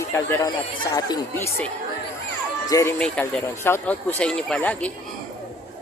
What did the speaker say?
Calderon at sa ating vice, Jerry May Calderon. Shout out po sa inyo palagi.